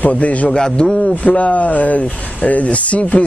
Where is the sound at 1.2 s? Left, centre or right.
Left.